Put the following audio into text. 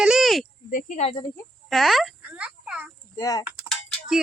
দেখি গাড়িটা দেখি। হ্যাঁ। দেখ। কি?